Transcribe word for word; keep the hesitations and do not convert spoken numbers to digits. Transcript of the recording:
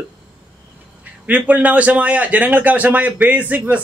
പീപ്പിളിന് ആവശ്യമായ, ജനങ്ങൾക്ക് ആവശ്യമായ ബേസിക്.